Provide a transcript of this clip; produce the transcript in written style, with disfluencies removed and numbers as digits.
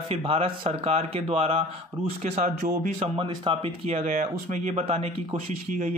फिर भारत सरकार के द्वारा रूस के साथ जो भी संबंध स्थापित किया गया है उसमें ये बताने की कोशिश की गई।